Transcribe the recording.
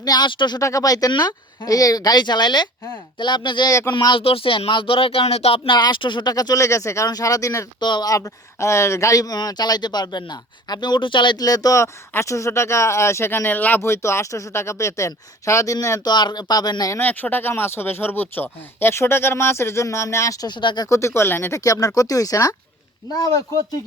আপনি 800 টাকা পাইতেন না এই গাড়ি চালাইলে? হ্যাঁ। তাহলে আপনি যে এখন মাছ ধরছেন, মাছ ধরার কারণে তো আপনার 800 টাকা চলে গেছে, কারণ সারাদিনের তো গাড়ি চালাইতে পারবেন না। আপনি অটো চালাইলে তো 800 টাকা সেখানে লাভ হইতো, 800 টাকা পেতেন, সারাদিনে তো আর পাবেন না। এনে 100 টাকার মাছ হবে সর্বোচ্চ। 100 টাকার মাছের জন্য আপনি 800 টাকা ক্ষতি করলেন, এটা কি আপনার ক্ষতি হয়েছে না? না ভাই, ক্ষতি।